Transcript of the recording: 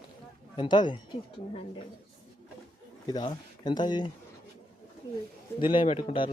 ఎంత అది? 1500. ఇదా? ఎంత ఇది? దీనిలో ఏం పెట్టుకుంటారు?